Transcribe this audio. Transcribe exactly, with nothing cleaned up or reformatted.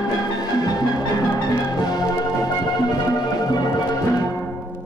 (no speech)